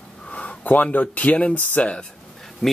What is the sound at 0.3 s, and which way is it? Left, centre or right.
Speech, left.